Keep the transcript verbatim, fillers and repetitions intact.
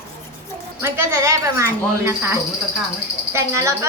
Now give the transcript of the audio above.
มันก็จะได้ประมาณนี้นะคะ ส่งไว้ข้างๆนะ จากนั้นเราก็